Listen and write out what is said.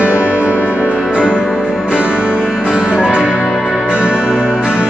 (no speech)